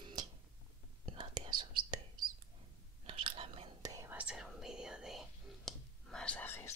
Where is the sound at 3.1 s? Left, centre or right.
Right.